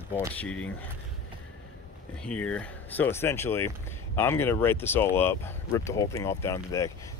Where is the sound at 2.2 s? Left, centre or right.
Centre.